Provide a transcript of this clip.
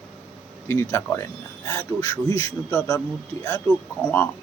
তিনি তা করেন না। এত সহিষ্ণুতা তার মধ্যে, এত ক্ষমা।